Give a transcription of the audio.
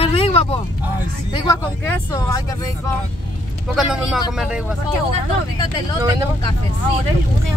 Rigua, po. Ay, sí. Rigua con queso, ay, qué rico. ¿Por qué no fuimos a comer riguas? Porque una tortita de elote con cafecito.